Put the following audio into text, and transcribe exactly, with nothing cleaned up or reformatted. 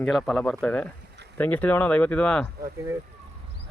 ಹಿಂಗೆಲ್ಲ ಫಲ ಬರ್ತಾಯಿದೆ. ತೆಂಗು ಎಷ್ಟಿದೆ ಅಣ್ಣ? ಒಂದು ಐವತ್ತಿದಾವ?